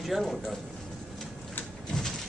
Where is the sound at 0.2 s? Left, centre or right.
Centre.